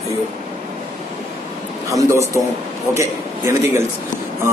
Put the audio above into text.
ஐயோ, ஹம் தோஸ்தோம், okay, anything else.